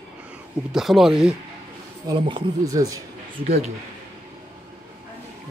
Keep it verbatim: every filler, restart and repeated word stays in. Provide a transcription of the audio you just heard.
وبتدخله على إيه؟ على مخروط ازازي زجاجي.